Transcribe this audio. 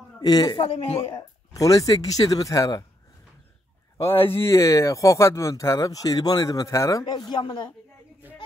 Polisê gişê dibit here. Ez jî xwe xwe dibim terim, şêrîbanê dibim terim. Ew diya min e.